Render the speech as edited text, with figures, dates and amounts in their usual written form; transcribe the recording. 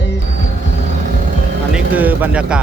อันนี้คือบรรยากาศ